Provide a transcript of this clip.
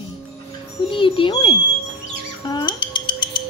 What are you doing? Huh?